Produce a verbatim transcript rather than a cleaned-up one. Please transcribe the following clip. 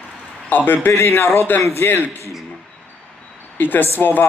Aby byli narodem wielkim. I te słowa.